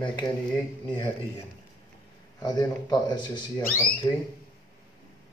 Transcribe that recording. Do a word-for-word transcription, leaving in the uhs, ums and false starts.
مكانه نهائيا. هذه نقطة أساسية خاوتي.